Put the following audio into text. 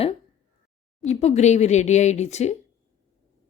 இப்போ gravy ready ஆகிடுச்சு.